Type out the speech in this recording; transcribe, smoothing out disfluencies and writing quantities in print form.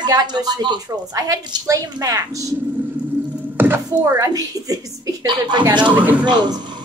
Forgot most of the controls. I had to play a match before I made this because I forgot all the controls.